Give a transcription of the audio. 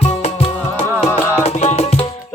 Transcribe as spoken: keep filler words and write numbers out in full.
আমি।